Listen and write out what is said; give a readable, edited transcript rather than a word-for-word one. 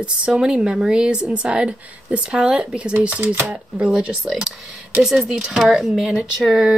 It's so many memories inside this palette because I used to use that religiously. This is the Tarte Manature.